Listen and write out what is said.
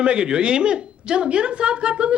Geliyor, iyi mi? Canım yarım saat katlanır.